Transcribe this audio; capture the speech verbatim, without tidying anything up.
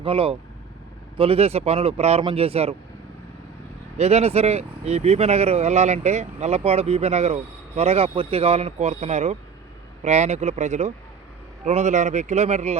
మార్గంలో తొలిదశ పనులు ప్రారంభం చేశారు. ఏదైనా సరే ఈ బీబీనగర్ వెళ్ళాలంటే నల్లపాడు బీబీనగర్ త్వరగా పూర్తి కావాలని కోరుతున్నారు ప్రయాణికులు, ప్రజలు. రెండు వందల ఎనభై కిలోమీటర్ల.